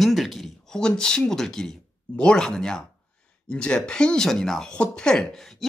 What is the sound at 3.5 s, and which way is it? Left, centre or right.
Speech, left.